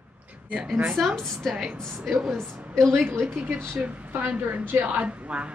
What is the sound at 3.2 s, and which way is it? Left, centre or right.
A woman's voice, right.